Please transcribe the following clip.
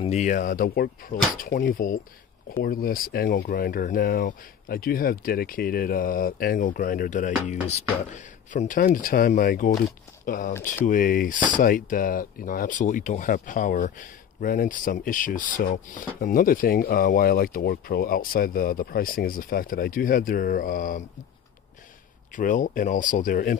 The WorkPro's 20 volt cordless angle grinder. Now, I do have dedicated angle grinder that I use, but from time to time I go to a site that, you know, I absolutely don't have power, ran into some issues. So another thing why I like the WorkPro outside the pricing is the fact that I do have their drill and also their